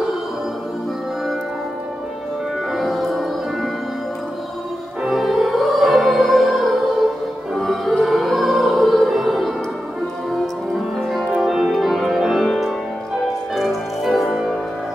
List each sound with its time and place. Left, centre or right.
2.7 s music: centre
5.0 s music: centre